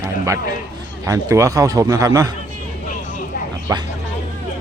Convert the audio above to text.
ผ่านบัตรผ่านตั๋วเข้าชมนะครับเนาะ อ่ะไป